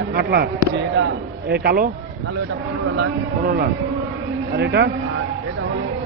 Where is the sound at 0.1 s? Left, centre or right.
Right.